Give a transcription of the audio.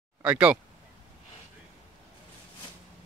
All right, go.